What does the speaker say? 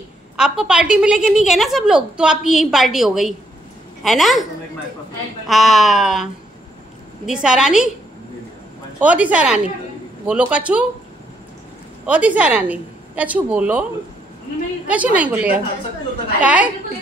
आपको पार्टी में लेके नहीं गए ना सब लोग, तो आपकी यही पार्टी हो गई है ना। हाँ दिशा रानी, ओ दिशा रानी बोलो कछु, ओ दिशा रानी कछु बोलो, कछु नहीं बोले काय।